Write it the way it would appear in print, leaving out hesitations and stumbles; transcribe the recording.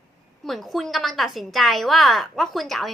เหมือนคุณกำลังตัดสินใจว่าคุณจะเอา